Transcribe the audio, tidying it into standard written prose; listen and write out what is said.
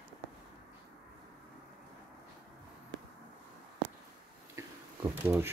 Qapılar.